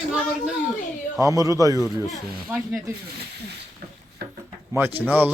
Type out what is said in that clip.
Hamurunu yoğuruyor. Hamuru da yoğuruyorsun ya. Makinede yoğuruyor. Makine.